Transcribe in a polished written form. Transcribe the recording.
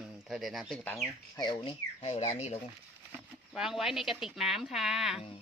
ถ้าเดี๋ยวน้ำตึงตังให้เอานี่ให้เอาด้านนี้ลง วางไว้ในกระติกน้ำค่ะ